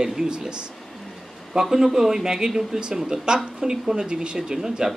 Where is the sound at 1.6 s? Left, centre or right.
Centre.